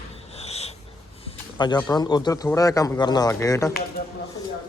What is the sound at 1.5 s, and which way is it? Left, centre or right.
A man's voice, centre.